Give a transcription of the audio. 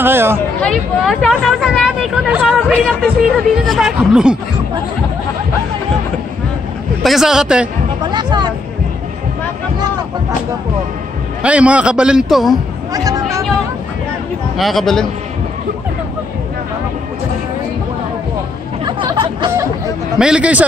Kayo? Hi po, shout out sa nanay ko nagpapabili ng pisino dito sa bahay. Taga saan ka, te? Mabalacat. Pampanga po. Ay, mga kabalin to. Oh. Mga kabalin. Mahilig kayo sa